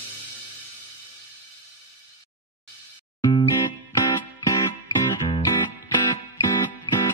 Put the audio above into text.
(no speech)